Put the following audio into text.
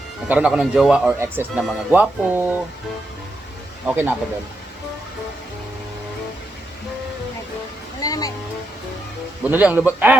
Nagkaroon ako ng jowa or exes na mga gwapo. Okay na ako doon. Wala naman. Bunali ang lubot. Ah!